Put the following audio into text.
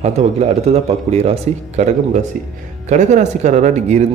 அந்த வகையில் அடுத்ததாக பார்க்கக்கூடிய ராசி கடகம் ராசி. கடக ராசிக்காரராக நீங்கள்.